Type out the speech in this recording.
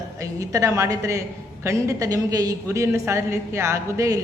ಈ ಥರ ಮಾಡಿದರೆ ಖಂಡಿತ ನಿಮಗೆ ಈ ಗುರಿಯನ್ನು ಸಾಧಿಸಲಿಕ್ಕೆ ಆಗುವುದೇ ಇಲ್ಲ.